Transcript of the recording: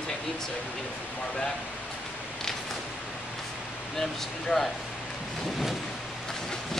Technique so I can get it from far back. And then I'm just going to drive.